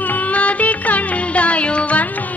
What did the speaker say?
மதி கண்டாயோ.